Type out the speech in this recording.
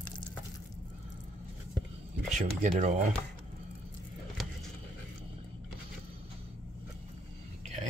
Make sure we get it all. Okay.